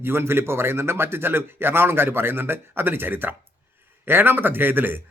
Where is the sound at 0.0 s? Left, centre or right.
Right.